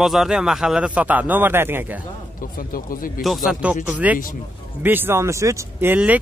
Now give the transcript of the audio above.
Bozorda yo mahallada sotadi. Nomerni ayting aka. 99 99 563 50.